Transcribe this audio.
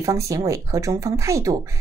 方行为和中方态度。